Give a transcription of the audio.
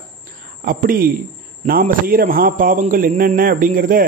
அப்படி நாம் செய்கிற மகா பாவங்கள் என்னென்ன அப்படிங்கிறத.